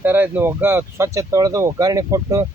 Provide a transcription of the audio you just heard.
ಥರ ಇದನ್ನ ಸ್ವಚ್ಛ ತೊಳೆದು ಒಗ್ಗರಣೆ ಕೊಟ್ಟು.